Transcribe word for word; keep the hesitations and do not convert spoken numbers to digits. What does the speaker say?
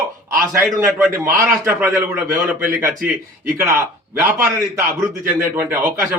ఆ సైడ్ ఉన్నటువంటి మహారాష్ట్ర ప్రజలు కూడా వేమనపల్లికి వచ్చి ఇక్కడ వ్యాపార రీత్యా అభివృద్ధి చెందేటువంటి అవకాశం.